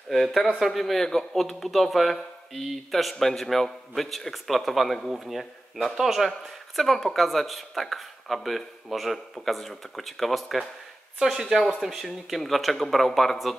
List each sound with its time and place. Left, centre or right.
0.1 s speech: centre